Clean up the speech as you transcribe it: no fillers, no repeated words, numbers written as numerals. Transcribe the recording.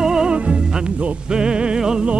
And obey a law.